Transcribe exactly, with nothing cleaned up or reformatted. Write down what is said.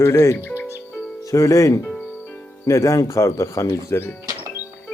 Söyleyin, söyleyin, neden karda kan izleri?